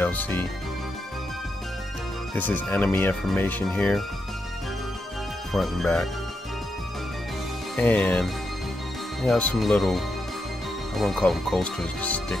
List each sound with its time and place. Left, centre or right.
0.0 s speech: centre
2.3 s speech: centre
5.5 s speech: centre
7.7 s speech: centre